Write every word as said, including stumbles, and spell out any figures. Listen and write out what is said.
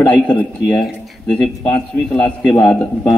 पढ़ाई कर रखी है, जैसे पांचवी क्लास के बाद।